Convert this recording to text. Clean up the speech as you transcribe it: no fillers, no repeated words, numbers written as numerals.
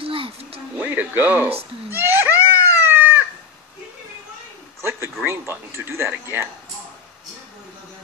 Left. Way to go. Click the green button to do that again.